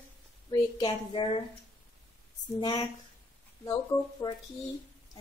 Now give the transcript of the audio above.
We get the snack logo party.